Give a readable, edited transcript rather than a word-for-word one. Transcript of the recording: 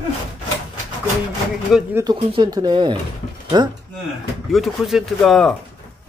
그럼 이것도 콘센트네. 어? 네. 이것도 콘센트가.